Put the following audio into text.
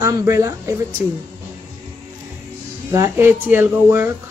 Umbrella, everything. The ATL go work.